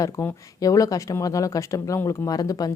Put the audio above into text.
இருக்கும். எவ்வளோ கஷ்டமாக இருந்தாலும் கஷ்டம் உங்களுக்கு மறந்து.